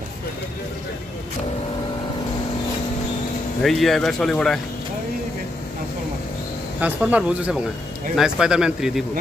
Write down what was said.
Ei ye, ebar soli pore. Transformer bo uju sebonge. Na Spider-Man 3D bo.